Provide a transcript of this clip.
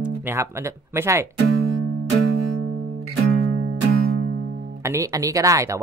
เนี่ยครับมันจะไม่ใช่ อันนี้ก็ได้แต่